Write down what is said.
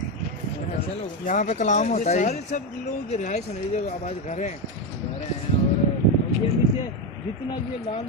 चलो। यहाँ पे कलाम होता है। सारे सब लोगों की रिहाइश है, ये आबाद घर हैं। घर हैं और ये नीचे जितना ये लाल।